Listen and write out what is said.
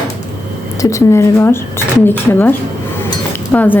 Tütünleri var. Tütün dikiyorlar. Bazen.